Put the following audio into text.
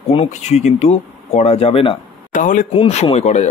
কোনো কিছুই কিন্তু করা যাবে না। তাহলে কোন সময় করা যাবে?